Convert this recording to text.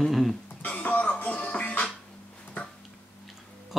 Bara på mobilen.